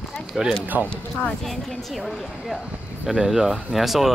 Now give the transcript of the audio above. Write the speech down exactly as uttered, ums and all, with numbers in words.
有点痛。哦，今天天气有点热。有点热，你还瘦了。